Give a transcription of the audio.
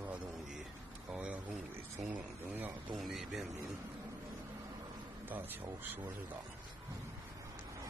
发动机，高压供给，中冷增压，动力变频，大桥说是挡。